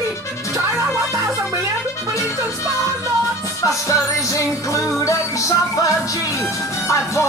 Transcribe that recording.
China 1,000 million, religion spa nuts. My studies include exophagy. I